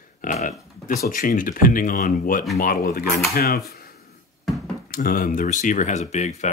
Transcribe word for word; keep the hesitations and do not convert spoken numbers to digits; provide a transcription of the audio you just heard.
Uh, this will change depending on what model of the gun you have. Um, the receiver has a big